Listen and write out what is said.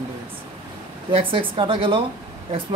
X। তো x x কাটা গেল, এক্স।